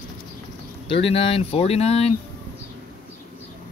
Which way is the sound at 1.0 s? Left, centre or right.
Left.